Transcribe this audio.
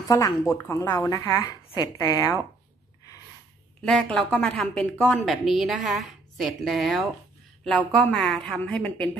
ฝรั่งบดของเรานะคะ เสร็จแล้ว แรกเราก็มาทำเป็นก้อนแบบนี้นะคะ เสร็จแล้ว เราก็มาทำให้มันเป็น